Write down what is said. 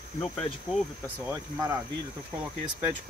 Meu pé de couve, pessoal, olha que maravilha. Então eu coloquei esse pé de